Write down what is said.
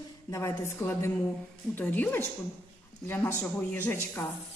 Давайте складемо у тарілочку для нашого їжачка.